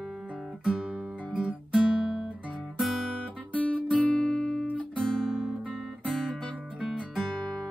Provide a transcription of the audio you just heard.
(no speech)